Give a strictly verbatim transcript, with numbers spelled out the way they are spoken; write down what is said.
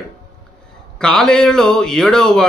కాలేరులో ఏడవ.